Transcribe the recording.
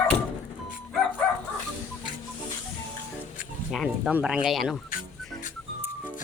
Yan, ito ang barangay ano.